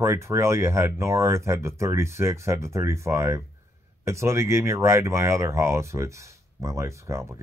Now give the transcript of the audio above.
Croix Trail, you head north, head to 36, head to 35. And so they gave me a ride to my other house, which my life's complicated.